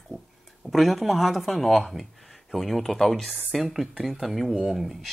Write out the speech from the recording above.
O Projeto Manhattan foi enorme, reuniu um total de 130 mil homens.